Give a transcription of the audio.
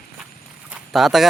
తాతగారు.